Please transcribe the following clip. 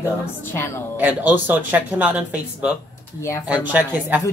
Channel. And also check him out on Facebook. Yeah, and check his FB.